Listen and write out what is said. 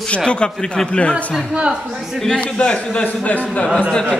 Что как прикрепляется? Или сюда, сюда, сюда, сюда. Поставьте.